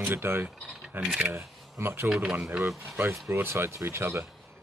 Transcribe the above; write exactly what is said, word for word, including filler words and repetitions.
Younger doe and uh, a much older one. They were both broadside to each other.